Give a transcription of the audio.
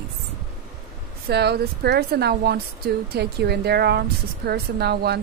So this person now wants to take you in their arms. This person now